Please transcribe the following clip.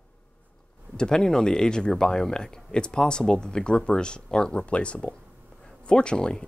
Depending on the age of your Biomek, it's possible that the grippers aren't replaceable. Fortunately,